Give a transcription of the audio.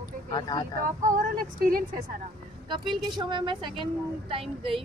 पे गई थी, तो आपका ओवरऑल एक्सपीरियंस कैसा रहा? कपिल के शो में मैं सेकंड टाइम गई।